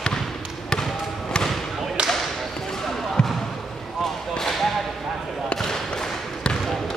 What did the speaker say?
Oh no, that guy had his back. Yeah.